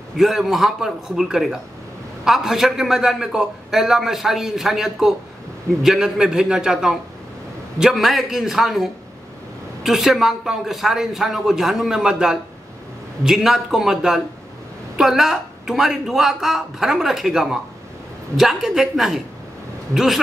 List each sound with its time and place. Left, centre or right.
0.2 s a man's voice: centre